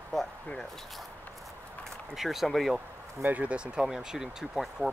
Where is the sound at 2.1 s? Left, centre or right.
Centre.